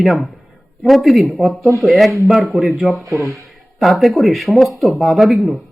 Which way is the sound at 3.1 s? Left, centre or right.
Right.